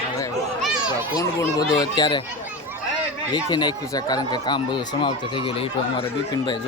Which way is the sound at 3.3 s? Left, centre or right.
Centre.